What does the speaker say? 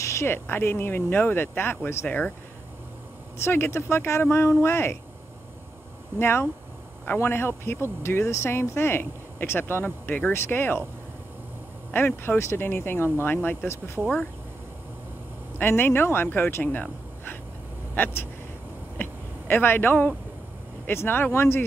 Shit, I didn't even know that that was there. So I get the fuck out of my own way. Now, I want to help people do the same thing, except on a bigger scale. I haven't posted anything online like this before. And they know I'm coaching them. If I don't, it's not a onesie.